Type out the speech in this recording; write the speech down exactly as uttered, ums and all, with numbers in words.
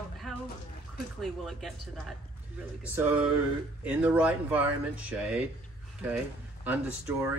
How quickly will it get to that really good? So in the right environment, shade, okay, understory.